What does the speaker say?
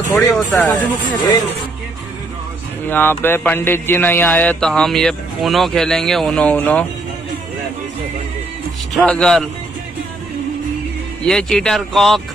थोड़ी होता है। यहाँ पे पंडित जी नहीं आए तो हम ये उनो खेलेंगे, उनो उनो स्ट्रगल। ये चीटर कॉक।